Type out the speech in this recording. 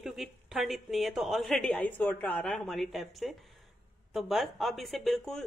क्योंकि ठंड इतनी है तो already ice water आ रहा है हमारी टैप से। तो बस अब इसे बिल्कुल।